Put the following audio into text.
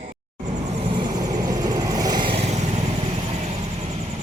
(no speech)